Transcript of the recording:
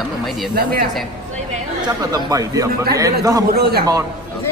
Chấm được mấy điểm nếu mà chưa xem? Chắc là tầm 7 điểm, bởi vì em rất hâm mộ Pokemon.